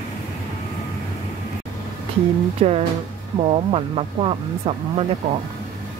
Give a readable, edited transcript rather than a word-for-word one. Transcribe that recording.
甜醬網紋蜜瓜55蚊一個。